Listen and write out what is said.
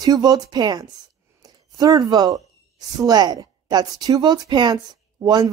2 votes pants. Third vote, sled. That's 2 votes pants, 1